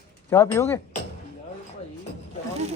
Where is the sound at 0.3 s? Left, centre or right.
Centre.